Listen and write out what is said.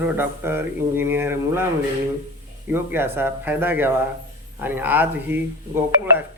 Doctor, engineer मुलामुलींनी योग्य असा फायदा घ्यावा आणि आजही गोकुळाष्टमी.